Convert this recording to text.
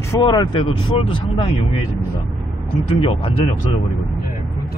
추월할 때도 추월도 상당히 용이해집니다. 굼뜬 게 완전히 없어져 버리거든요. 네, 그것도.